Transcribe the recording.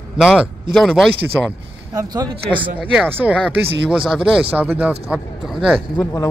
No, you don't want to waste your time. I'm talking to you. Yeah, I saw how busy you was over there, so I mean, yeah, you wouldn't want to.